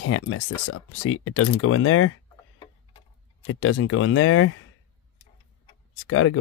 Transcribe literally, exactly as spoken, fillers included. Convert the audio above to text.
Can't mess this up. See, it doesn't go in there. It doesn't go in there. It's gotta go.